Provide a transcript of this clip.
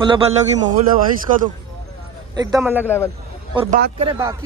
मतलब अलग ही माहौल है भाई इसका तो, एकदम अलग लेवल। और बात करें बाकी।